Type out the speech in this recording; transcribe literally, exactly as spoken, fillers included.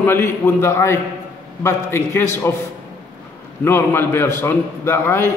Normally when the eye, but in case of normal person, the eye.